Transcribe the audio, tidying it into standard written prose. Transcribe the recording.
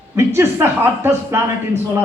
Which is the hottest planet in solar